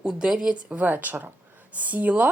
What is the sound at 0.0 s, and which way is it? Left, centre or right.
Speech, centre.